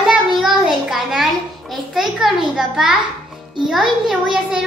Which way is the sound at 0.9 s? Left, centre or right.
Centre.